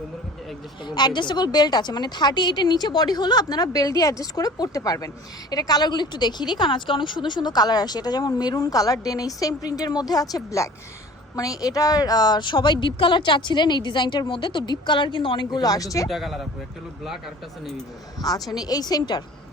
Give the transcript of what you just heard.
Adjustable belt আছে, মানে 38-এর নিচে বডি হলো আপনারা বেল্ট দিয়ে অ্যাডজাস্ট করে পরতে পারবেন। এটা কালারগুলো একটু দেখিয়ে দিই, কারণ আজকে অনেক সুন্দর সুন্দর কালার আসে। এটা যেমন মেরুন কালার, দেন এই সেম প্রিন্টের মধ্যে আছে ব্ল্যাক। মানে এটার সবাই ডিপ কালার চাচ্ছিলেন এই ডিজাইনটার মধ্যে, তো ডিপ কালার কিন্তু অনেকগুলো আসছে। দুটা কালার আপু, একটা হলো ব্ল্যাক আর একটা আছে নেভি ব্লু। আচ্ছা, এই সেমটার।